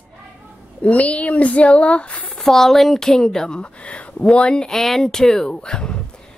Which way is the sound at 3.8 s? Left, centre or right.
Left.